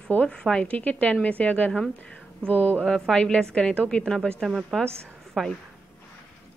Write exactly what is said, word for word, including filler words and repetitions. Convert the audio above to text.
four five, ठीक है। Ten में से अगर हम वो फाइव लेस करें तो कितना बचता है हमारे पास, फाइव।